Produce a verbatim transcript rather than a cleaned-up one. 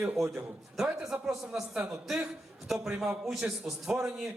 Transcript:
Одягу. Давайте запросимо на сцену тих, хто приймав участь у створенні.